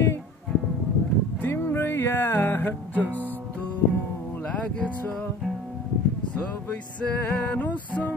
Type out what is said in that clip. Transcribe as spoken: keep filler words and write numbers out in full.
तिम्रो याद जस्तो लागेछ सबै सानो।